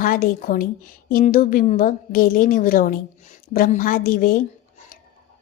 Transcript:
देखोनी, इंदुबिंब गेले निवरोनी. ब्रह्मा दिवे.